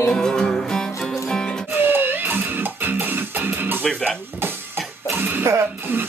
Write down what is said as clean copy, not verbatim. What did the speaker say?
Leave that.